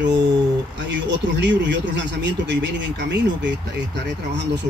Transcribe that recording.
Hay otros libros y otros lanzamientos que vienen en camino que estaré trabajando sobre.